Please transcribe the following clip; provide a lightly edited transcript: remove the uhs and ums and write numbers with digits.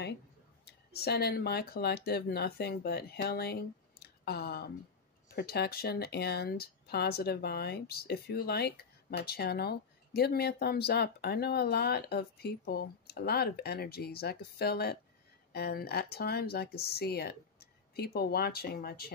Sending my collective nothing but healing, protection, and positive vibes. If you like my channel, give me a thumbs up. I know a lot of people, a lot of energies. I could feel it, and at times I could see it. People watching my channel.